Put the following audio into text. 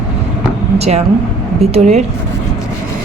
যাং ভিতরের।